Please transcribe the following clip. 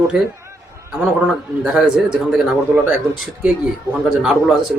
ওঠে। এমনও ঘটনা দেখা গেছে যেখান থেকে নাগরদোলাটা একদম ছিটকে গিয়ে ওখানকার যে নাটগুলো আছে সেগুলো।